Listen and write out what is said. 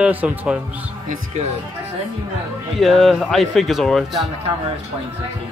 Sometimes. It's good. Yeah, I think it's alright. Dan, the camera is pointed to you.